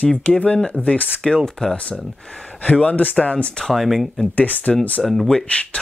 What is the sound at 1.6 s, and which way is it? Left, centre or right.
Speech, left.